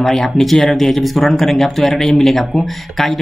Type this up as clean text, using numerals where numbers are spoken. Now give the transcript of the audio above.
हमारे यहाँ नीचे एरर दिया, जब इसको रन करेंगे आप तो एरर ये मिलेगा आपको।